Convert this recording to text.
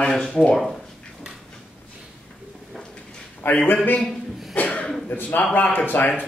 Minus 4. Are you with me? It's not rocket science.